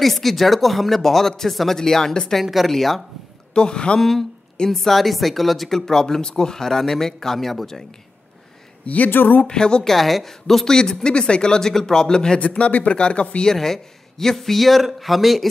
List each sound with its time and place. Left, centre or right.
0.0 s speech: centre
2.4 s speech: centre
3.5 s speech: left
4.0 s speech: centre
5.8 s speech: centre
8.8 s speech: left
9.1 s speech: left
9.5 s speech: centre
9.8 s speech: centre
10.8 s speech: left
12.4 s speech: left
13.5 s speech: centre